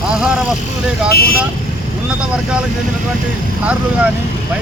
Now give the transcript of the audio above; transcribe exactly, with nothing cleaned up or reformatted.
ఆహార వస్తువులే కాకుండా ఉన్నత వర్గాలకు చెందినటువంటి కార్లు కానీ.